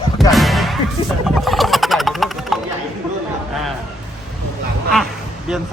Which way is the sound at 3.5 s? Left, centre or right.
Centre.